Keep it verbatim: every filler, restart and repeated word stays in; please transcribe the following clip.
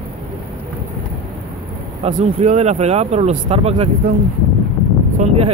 Hace un frío de la fregada, pero los Starbucks aquí están, son días.